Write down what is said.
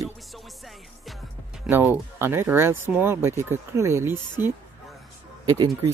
Now, I know it's real small, but you could clearly see it increased.